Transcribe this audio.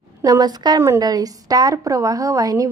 नमस्कार मंडळी, स्टार प्रवाह वाहिनी.